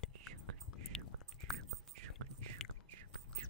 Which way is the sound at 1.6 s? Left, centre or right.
Right.